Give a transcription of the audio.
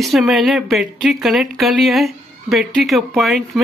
इसमें मैंने battery connect कर लिया है। बैटरी के पॉइंट में।